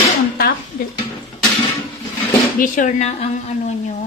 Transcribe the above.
On top. Be sure na ang ano nyo.